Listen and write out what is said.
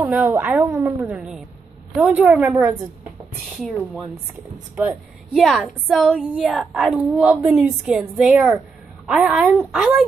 Don't know. I don't remember their name. The only two I remember is the tier 1 skins. But yeah, so yeah, I love the new skins. They are, I like.